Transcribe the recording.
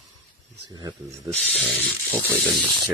Let's see what happens this time. Hopefully it doesn't just tear.